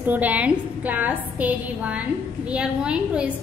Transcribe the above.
Students, class KG1, we are going to